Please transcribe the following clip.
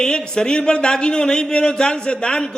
એક શરીર પર દાગીનો નહીં પહેરો ચાલશે, દાન.